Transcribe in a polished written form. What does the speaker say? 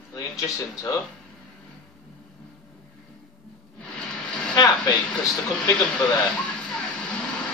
Are they in Jacinto? Can't be, because there couldn't be Goomba there.